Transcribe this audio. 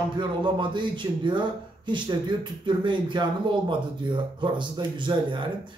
Şampiyon olamadığı için diyor hiç de diyor tüttürme imkanım olmadı diyor. Orası da güzel yani.